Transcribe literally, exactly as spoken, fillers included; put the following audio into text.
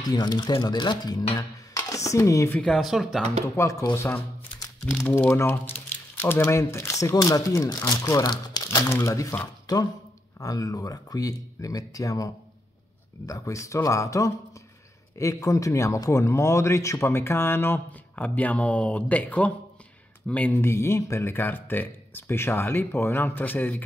All'interno della tin significa soltanto qualcosa di buono. Ovviamente seconda tin ancora nulla di fatto. Allora, qui le mettiamo da questo lato e continuiamo con Modric, Upamecano, abbiamo Deco, Mendy per le carte speciali, poi un'altra serie di